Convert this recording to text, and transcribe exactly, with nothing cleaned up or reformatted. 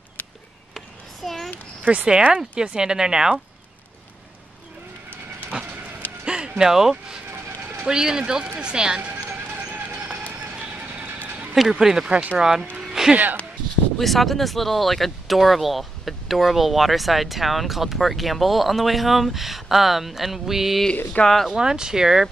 Sand. For sand? Do you have sand in there now? No? What are you gonna build with the sand? I think we're putting the pressure on. Yeah. We stopped in this little, like, adorable, adorable waterside town called Port Gamble on the way home. Um, and we got lunch here.